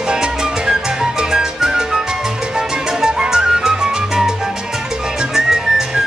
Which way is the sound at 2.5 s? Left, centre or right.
Centre.